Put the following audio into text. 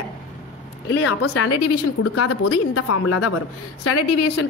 இல்லையா? அப்போ standard deviation கொடுக்காத போது இந்த ஃபார்முலா தான் வரும். Standard deviation.